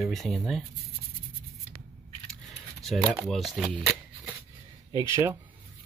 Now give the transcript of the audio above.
Everything in there. So that was the eggshell.